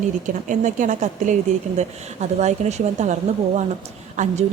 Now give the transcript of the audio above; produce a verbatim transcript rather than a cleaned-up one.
ഇരിക്കണം എന്നൊക്കെയാണ് ആ കത്തിൽ എഴുതിയിരിക്കുന്നത്. അത് വായിക്കണ ശിവൻ തളർന്നു പോവാണ്. അഞ്ജുവിന്.